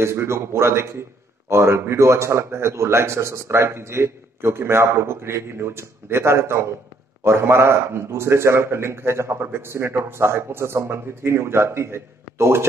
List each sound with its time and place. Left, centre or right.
0.0 s a man's voice: right